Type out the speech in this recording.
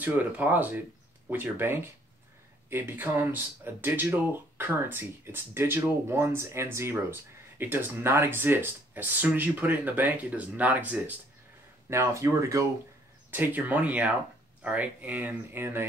To a deposit with your bank, it becomes a digital currency. It's digital ones and zeros. It does not exist. As soon as you put it in the bank, it does not exist. Now, if you were to go take your money out, all right, in